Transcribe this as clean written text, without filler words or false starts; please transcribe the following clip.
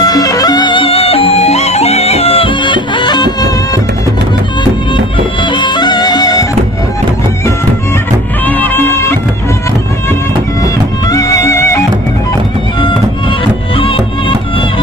(no speech)